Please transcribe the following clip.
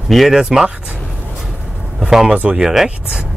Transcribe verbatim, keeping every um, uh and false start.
Wie ihr das macht, da fahren wir so hier rechts.